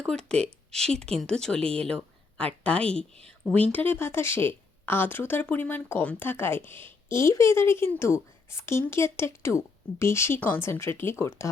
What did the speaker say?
করতে শীত কিন্তু চলেই এলো, আর তাই উইন্টারে বাতাসে আর্দ্রতার পরিমাণ কম থাকায় এই ওয়েদারে কিন্তু স্কিন কেয়ারটা একটু বেশি কনসেন্ট্রেটলি করতে হবে।